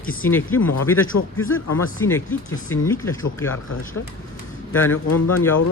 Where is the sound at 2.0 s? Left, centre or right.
Centre.